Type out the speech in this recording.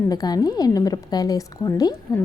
కానీ ఎండుమిరపకాయలు వేసుకోండి.